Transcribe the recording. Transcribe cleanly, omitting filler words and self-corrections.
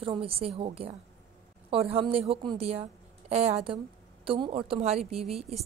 में से हो गया। और हमने हुक्म दिया, ए आदम, तुम और तुम्हारी बीवी इस।